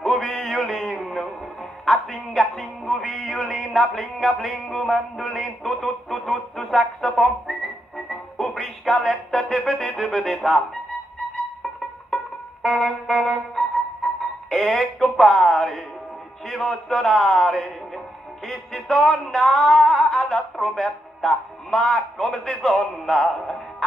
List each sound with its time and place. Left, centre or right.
0.1 s a sound: centre
0.4 s a sound: centre
1.9 s music: centre
3.2 s a sound: centre
3.5 s music: centre
5.6 s speech: centre
9.4 s music: centre
12.6 s music: centre
14.5 s music: centre
16.6 s music: centre
17.1 s speech: centre
18.5 s music: centre
20.6 s a man's voice: centre
22.4 s music: centre